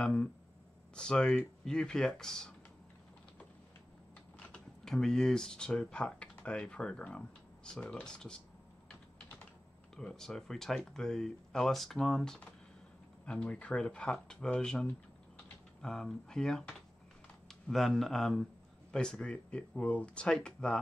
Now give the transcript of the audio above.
So UPX can be used to pack a program. So let's just do it. So if we take the ls command and we create a packed version here, then basically it will take